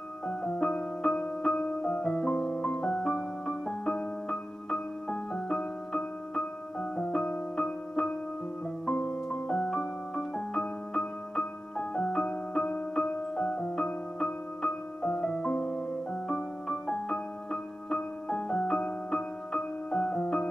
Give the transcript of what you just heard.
(no speech)